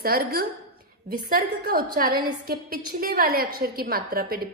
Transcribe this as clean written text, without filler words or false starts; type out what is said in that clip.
विसर्ग, विसर्ग का उच्चारण इसके पिछले वाले अक्षर की मात्रा पे।